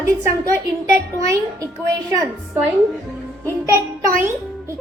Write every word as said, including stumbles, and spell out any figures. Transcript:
आधीच सांगतो, intertwine equations. टॉईंग. Intertwine.